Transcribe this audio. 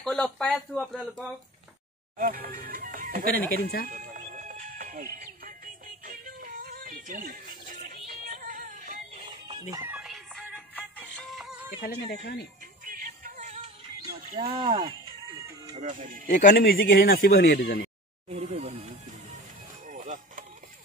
আকৌ লগ পাই আছো আপোনালোকক। সেইকাৰণে এনেকে দিছা। এইফালে নেদেখা নি? এইকাৰণে মিউজিক হেৰি নাচিব হেনি দুজনী। হেৰি কৰিব।